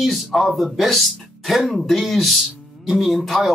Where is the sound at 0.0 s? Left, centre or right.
Centre.